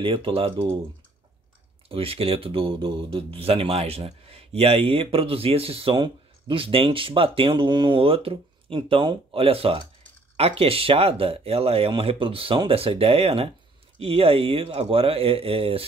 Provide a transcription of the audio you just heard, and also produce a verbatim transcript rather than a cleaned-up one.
Lá do o esqueleto do, do, do, dos animais, né? E aí produzia esse som dos dentes batendo um no outro. Então, olha só, a queixada, ela é uma reprodução dessa ideia, né? E aí agora é, é,